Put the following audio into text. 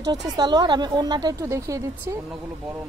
এটা হচ্ছে সালোয়ার। আমি ওড়নাটা একটু দেখিয়ে দিচ্ছি। ওড়নাগুলো বড়।